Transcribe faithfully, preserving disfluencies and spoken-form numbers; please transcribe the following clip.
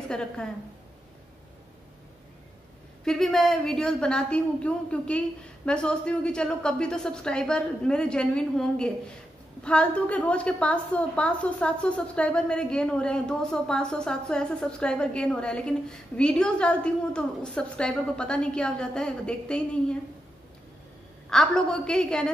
कर रखा है। फिर भी मैं वीडियोस बनाती हूँ, क्यों? क्योंकि मैं सोचती हूँ कि चलो कभी तो सब्सक्राइबर मेरे जेन्युइन होंगे। फालतू के रोज के पाँच सौ पाँच सौ सात सौ सब्सक्राइबर मेरे गेन हो रहे हैं, दो सौ पाँच सौ सात सौ ऐसे सब्सक्राइबर गेन हो रहे हैं, लेकिन वीडियोस डालती हूँ तो उस सब्सक्राइबर को पता नहीं क्या हो जाता है, वो देखते ही नहीं है। आप लोगों के ही कहने।